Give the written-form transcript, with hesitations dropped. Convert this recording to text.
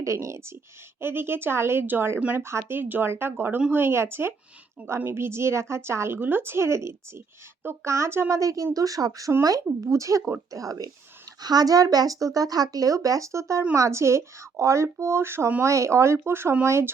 কেটে নিয়েছি। এদিকে চালের জল মানে ভাতের জলটা গরম হয়ে গেছে, আমি ভিজিয়ে রাখা চালগুলো ছেড়ে দিচ্ছি। তো কাজ আমাদের কিন্তু সবসময় বুঝে করতে হবে। হাজার ব্যস্ততা থাকলেও ব্যস্ততার মাঝে অল্প সময়ে।